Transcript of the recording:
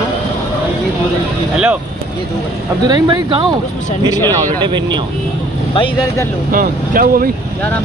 Hello Abdul रहीम भाई कहाँ हो? फिर नहीं आओ बेटे, फिर नहीं आओ भाई, इधर इधर लो। हाँ क्या हुआ भाई? यार।